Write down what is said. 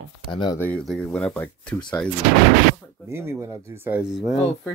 I know, they went up like 2 sizes. Mimi went up 2 sizes, man. Oh, for